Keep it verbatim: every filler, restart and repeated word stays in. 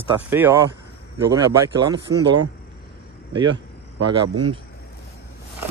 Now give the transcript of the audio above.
Tá feio, ó. Jogou minha bike lá no fundo, lá. Aí, ó. Vagabundo.